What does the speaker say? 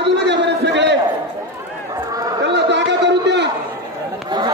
बाजूला घ्या बरं सगळे, त्यांना जागा करून द्या.